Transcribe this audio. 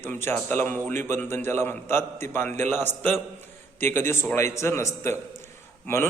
तुमच्या हाताला मौली बंधन ज्याला म्हणतात ते बांधलेलं असतं, ते कधी सोडायचं नसतं. म्हणून.